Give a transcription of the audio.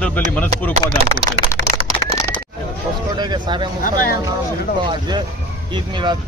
ಸಂದರ್ಭದಲ್ಲಿ ಮನಸ್ಪೂರ್ವಕವಾಗಿ ನಾನು ಕೋರ್ತಾ ಇದ್ದೇನೆ. होसकोटे के सारे मुसलमान मिलकर आज ईद मिलाद।